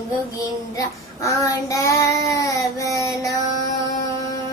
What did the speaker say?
ஆண்டவனா.